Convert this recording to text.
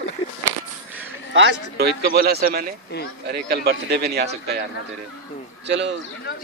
Fast. Rohit को बोला sir मैंने, अरे कल बर्थडे पे नहीं आ सकता यार मैं तेरे, चलो।